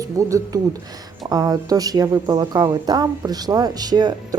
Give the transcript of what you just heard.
Буде тут. Тож я випила кави там, прийшла ще.